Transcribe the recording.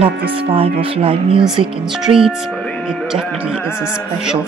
Love this vibe of live music in streets. It definitely is a special